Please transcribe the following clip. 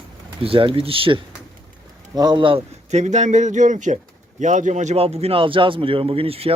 Güzel bir dişi. Vallahi teminden beri diyorum ki ya diyorum acaba bugün alacağız mı diyorum. Bugün hiçbir şey.